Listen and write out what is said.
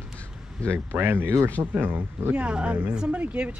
He's like brand new or something. Look Yeah, somebody gave it to